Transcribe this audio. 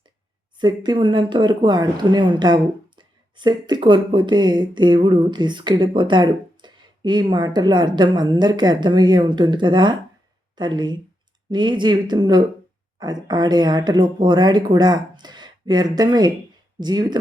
శక్తి ఉన్నంత వరకు ఆడుతూనే ఉంటావు. శక్తి కోల్పోతే దేవుడు తీసుకెళ్ళిపోతాడు. ఈ మాటల్లో అర్థం అందరికీ అర్థమయ్యే ఉంటుంది కదా తల్లి. నీ జీవితంలో ఆడే ఆటలో పోరాడి కూడా వ్యర్థమే జీవితం.